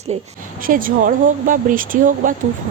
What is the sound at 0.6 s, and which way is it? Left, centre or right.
Speech, right.